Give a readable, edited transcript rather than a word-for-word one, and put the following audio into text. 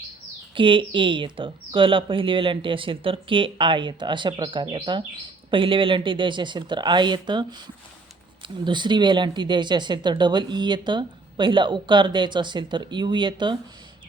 KA येतं. कला पहिली वेलांटी असेल तर KI येतं. अशा प्रकारे आता पहिली वेलांटी द्यायची असेल तर आय येतं, दुसरी वेलांटी द्यायची असेल तर डबल ई येतं, पहिला उकार द्यायचा असेल तर यू येतं.